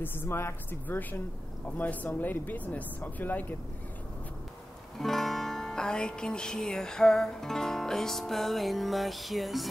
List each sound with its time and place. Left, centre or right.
0.0 s speech: left
4.9 s music: centre